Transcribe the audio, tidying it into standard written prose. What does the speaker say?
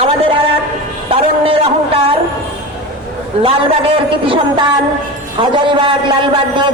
আমাদের আর এক তারুণ্যের অহংকার, লালবাগের কৃতি সন্তান, হাজারীবাগ লালবাগ দিয়ে।